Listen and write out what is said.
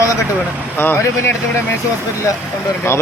ബോധം കെട്ട് വീണ്. അവര് പിന്നെ എടുത്ത് ഇവിടെ മേഴ്സി ഹോസ്പിറ്റലിൽ കൊണ്ടുവരേണ്ടി.